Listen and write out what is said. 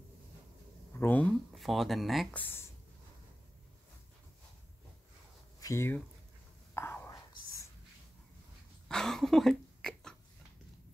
Room for the next few hours. Oh my god.